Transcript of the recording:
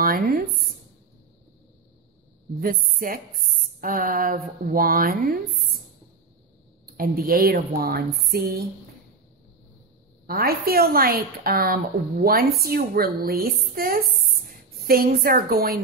Wands, the Six of Wands, and the Eight of Wands. See, I feel like once you release this, things are going